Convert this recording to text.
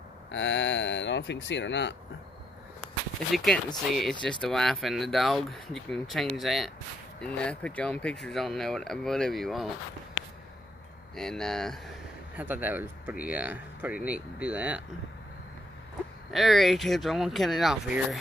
I don't know if you can see it or not. If you can't see it, it's just the wife and the dog. You can change that and put your own pictures on there, whatever you want. And I thought that was pretty neat to do that. Alright, tips, I'm gonna cut it off here.